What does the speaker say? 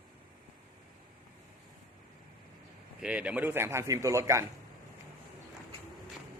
โอเค เดี๋ยวมาดูแสงผ่านฟิล์มตัวรถกัน